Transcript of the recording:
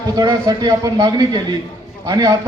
पुतळ्यासाठी आपण मागणी केली आणि आता.